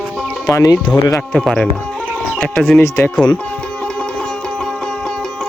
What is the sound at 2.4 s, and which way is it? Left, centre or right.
Speech, centre.